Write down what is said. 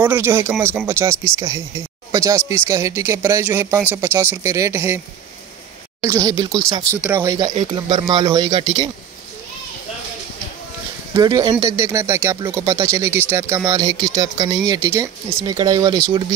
Order जो है कम से कम 50 पीस का है, 50 पीस का है, ठीक है। प्राइस जो है 550 रुपये रेट है। माल जो है बिल्कुल साफ़ सुथरा होएगा, एक नंबर माल होएगा, ठीक है। वीडियो एंड तक देखना ताकि आप लोग को पता चले किस टाइप का माल है, किस टाइप का नहीं है, ठीक है। इसमें कढ़ाई वाले सूट भी।